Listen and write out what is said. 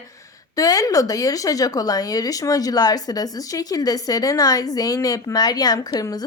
Düelloda yarışacak olan yarışmacılar sırasız şekilde Serenay, Zeynep, Meryem kırmızı.